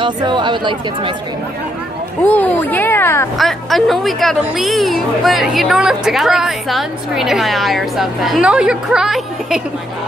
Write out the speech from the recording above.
Also, I would like to get some ice cream. Ooh, yeah. I know we got to leave, but you don't have to cry. I got sunscreen in my eye or something. No, you're crying.